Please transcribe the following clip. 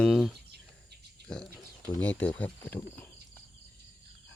ก็ตัวใหญ่เติบครับปลาดุก